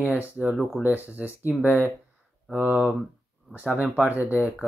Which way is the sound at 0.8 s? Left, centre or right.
Right.